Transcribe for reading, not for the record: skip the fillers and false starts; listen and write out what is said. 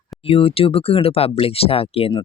യൂട്യൂബിക്ക് ഇങ്ങോട്ട് പബ്ലിഷ് ആക്കിയെന്നു.